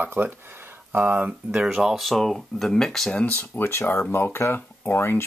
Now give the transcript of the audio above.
Chocolate. There's also the mix-ins, which are mocha, orange,